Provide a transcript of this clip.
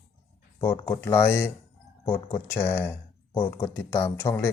โปรดกดไลค์ โปรดกดแชร์ โปรดกดติดตามช่องเลข